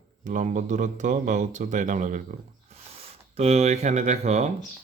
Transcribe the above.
লম্ব দূরত্ব বা উচ্চতা, এটা আমরা বের করব। তো এখানে দেখো।